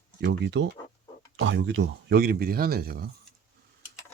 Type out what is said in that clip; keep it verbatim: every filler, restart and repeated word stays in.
여기도, 아, 여기도 여기를 미리 해놨네요, 제가.